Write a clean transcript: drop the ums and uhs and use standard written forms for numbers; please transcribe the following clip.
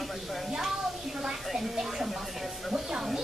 Y'all need to relax them facial muscles. What y'all need.